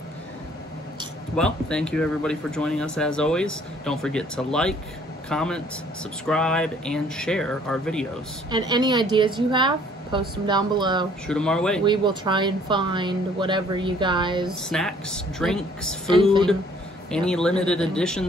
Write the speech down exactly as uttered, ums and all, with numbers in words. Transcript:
Well, thank you everybody for joining us as always. Don't forget to like, comment, subscribe, and share our videos. And any ideas you have, post them down below. Shoot them our way. We will try and find whatever you guys... Snacks, drinks, food, anything. Any limited edition.